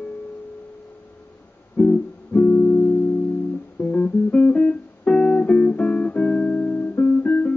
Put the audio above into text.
(no speech)